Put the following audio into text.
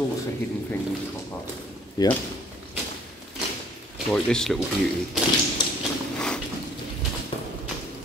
Sorts of hidden things crop up. Yeah. Like this little beauty.